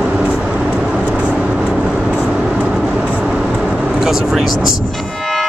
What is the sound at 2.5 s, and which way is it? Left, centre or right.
Train, right.